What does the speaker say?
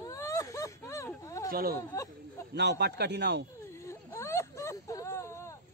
চলো নাও পাটকাঠি নাও।